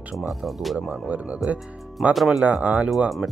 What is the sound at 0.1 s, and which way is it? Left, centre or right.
Speech, centre.